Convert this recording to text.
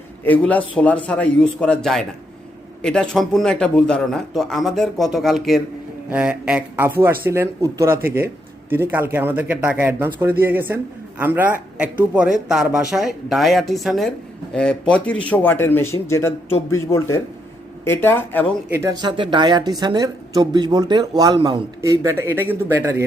এগুলা সোলার ছাড়া ইউজ করা যায় না। এটা সম্পূর্ণ একটা ভুল ধারণা। তো আমাদের গতকালকের এক আফু আসছিলেন উত্তরা থেকে, তিনি কালকে আমাদেরকে টাকা অ্যাডভান্স করে দিয়ে গেছেন। আমরা একটু পরে তার বাসায় ডাই আর্টিসানের 3500 ওয়াটের মেশিন, যেটা 24 ভোল্টের, এটা এবং এটার সাথে ডাই আর্টিসানের 24 ভোল্টের ওয়াল মাউন্ট, এটা কিন্তু ব্যাটারি।